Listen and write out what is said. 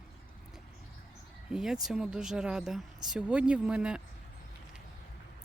І я цьому дуже рада. Сьогодні в мене